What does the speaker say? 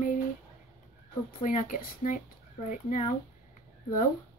Maybe. Hopefully not get sniped right now, though.